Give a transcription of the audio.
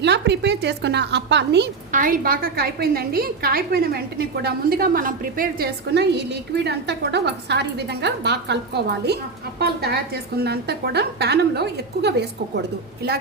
ఇలా ప్రిపేర్ చేసుకున్న అప్పాల్ని ఆయిల్ బాగా కాయిపోయిందండి. కాయిపోయిన వెంటనే కూడా ముందుగా మనం ప్రిపేర్ చేసుకున్న ఈ లిక్విడ్ అంతా కూడా ఒకసారి ఈ విధంగా బాగా కలుపుకోవాలి. అప్పాలు తయారు చేసుకున్నంతా కూడా ప్యానంలో ఎక్కువగా వేసుకోకూడదు. ఇలా.